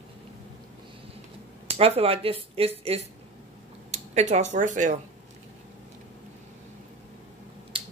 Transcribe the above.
I feel like this is it's off for sale.